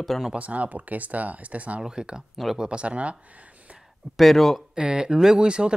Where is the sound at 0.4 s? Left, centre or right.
Right.